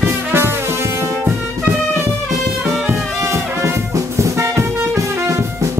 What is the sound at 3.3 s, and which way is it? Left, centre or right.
Music, right.